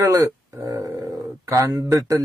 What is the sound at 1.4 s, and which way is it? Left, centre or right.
Speech, right.